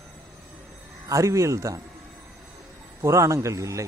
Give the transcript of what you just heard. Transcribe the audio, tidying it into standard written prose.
அறிவியல்தான், புராணங்கள் இல்லை.